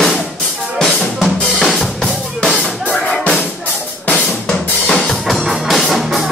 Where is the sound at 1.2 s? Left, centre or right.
Centre.